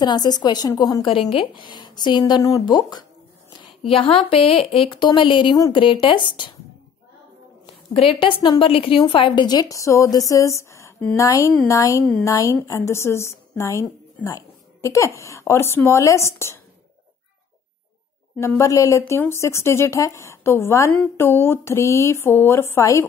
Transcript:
तरह से इस क्वेश्चन को हम करेंगे। सी in the notebook, यहाँ पे एक तो मैं ले रही हूँ ग्रेटेस्ट नंबर लिख रही हूँ 5 digit, so this is 999 and this is 99, ठीक है। और स्मॉलेस्ट नंबर ले लेती हूँ, 6 डिजिट है, तो 1 2 3 4 5।